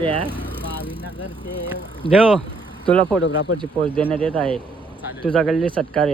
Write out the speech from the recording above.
देव, तुला फोटोग्राफरची पोस्ट देण्यात येत आहे. तुझा गल्ली सत्कार आहे.